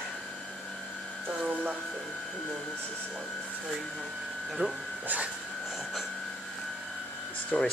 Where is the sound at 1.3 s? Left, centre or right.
Centre.